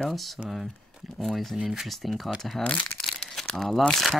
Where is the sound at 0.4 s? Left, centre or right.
Centre.